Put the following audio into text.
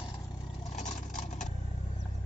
(no speech)